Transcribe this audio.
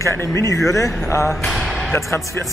Kleine Mini-Hürde, der Transfer.